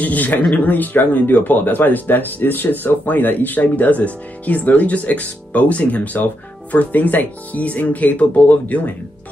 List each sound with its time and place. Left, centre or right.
0.0 s speech: left